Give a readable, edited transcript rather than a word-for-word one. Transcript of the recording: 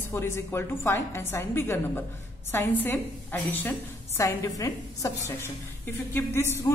4 is equal to 5 and sign bigger number. Sign same, addition, sign different, subtraction. If you keep this rule.